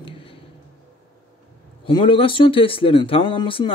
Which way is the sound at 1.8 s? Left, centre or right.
Left.